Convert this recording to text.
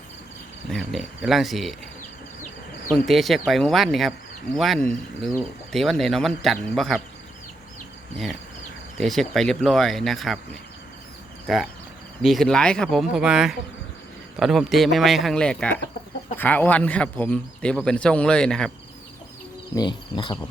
นะครับนี่กำลังสิ เพิ่งเตะเช็คไปเมื่อวานนี่ครับเมื่อวานหรือเตะวันไหนเนาะวันจันทร์บ่ครับ เนี่ยเตะเช็คไปเรียบร้อยนะครับนี่ ก็ ดีขึ้นหลายครับผมเพราะว่า ตอนที่ผมเตะใหม่ๆครั้งแรกอะ ขาอ่อนครับ ผมเตะมาเป็นทรงเลยนะครับ นี่นะครับผม